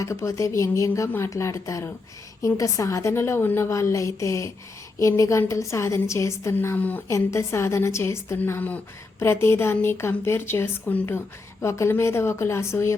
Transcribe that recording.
లేకపోతే వ్యంగ్యంగా మాట్లాడతారు. ఇంకా సాధనలో ఉన్న వాళ్ళైతే ఎన్ని గంటలు సాధన చేస్తున్నాము, ఎంత సాధన చేస్తున్నాము, ప్రతిదాన్ని కంపేర్ చేసుకుంటూ ఒకరి మీద ఒకరు అసూయ.